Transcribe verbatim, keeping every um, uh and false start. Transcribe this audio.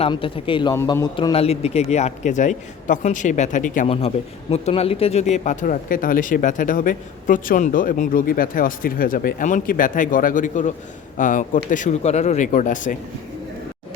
নামতে থাকে, এই লম্বা মূত্রনালীর দিকে গিয়ে আটকে যায়, তখন সেই ব্যথাটি কেমন হবে? মূত্রনালীতে যদি এই পাথর আটকায় তাহলে সেই ব্যথাটা হবে প্রচণ্ড এবং রোগী ব্যথায় অস্থির হয়ে যাবে, এমনকি ব্যথায় গড়াগড়ি করতে শুরু করারও রেকর্ড আছে।